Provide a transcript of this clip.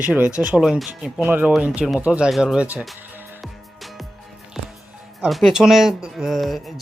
রয়েছে, 16 ইঞ্চি 15 ইঞ্চির মতো জায়গা রয়েছে। আর পেছনে।